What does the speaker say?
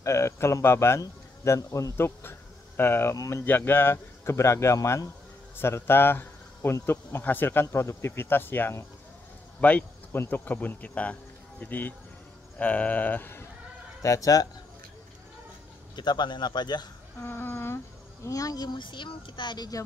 Kelembaban dan untuk menjaga keberagaman serta untuk menghasilkan produktivitas yang baik untuk kebun kita. Jadi Teh Aca, kita panen apa aja? Ini lagi musim kita ada.